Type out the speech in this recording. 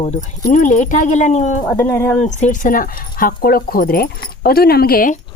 ಇನ್ನು ಲೇಟಾಗೆಲ್ಲ ನೀವು ಅದನ್ನು ಸೀಡ್ಸನ್ನು ಹಾಕ್ಕೊಳ್ಳೋಕೆ ಹೋದರೆ ಅದು ನಮಗೆ.